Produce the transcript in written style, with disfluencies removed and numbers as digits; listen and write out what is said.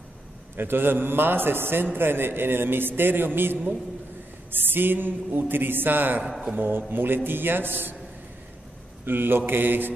Entonces más se centra en el misterio mismo, sin utilizar como muletillas lo que